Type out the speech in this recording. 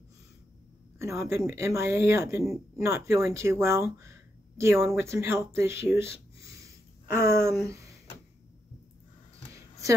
I know I've been MIA. I've been not feeling too well, dealing with some health issues. So